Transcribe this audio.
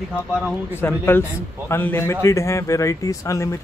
दिखा पा रहा हूँ कि सैंपल्स अनलिमिटेड हैं, वेराइटीज अनलिमिटेड।